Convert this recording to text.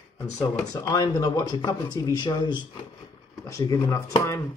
and so on. So I'm going to watch a couple of TV shows. That should give me enough time.